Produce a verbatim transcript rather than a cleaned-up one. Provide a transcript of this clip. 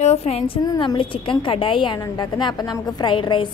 Hello friends, ഇന്ന് നമ്മൾ chicken kadai ആണ് ഉണ്ടാക്കുന്നത്. അപ്പോൾ നമുക്ക് ഫ്രൈഡ് റൈസ്.